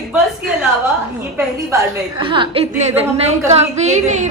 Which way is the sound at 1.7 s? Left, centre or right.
Centre.